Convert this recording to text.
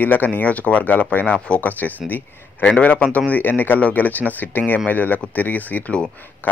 కీలక నియోజకవర్గాలపైన ఫోకస్ చేసింది. 2019 ఎన్నికల్లో గెలిచిన సిట్టింగ్ ఎమ్మెల్యేలకు తిరిగి సీట్లు.